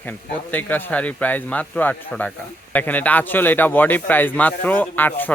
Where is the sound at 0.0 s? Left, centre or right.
Left.